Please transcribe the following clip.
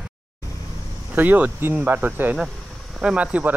सो यो हो तिन बाटो चाहिँ होइन, ओइ माथिबाट।